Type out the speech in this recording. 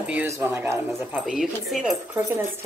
Abused when I got him as a puppy. You can see the crook in his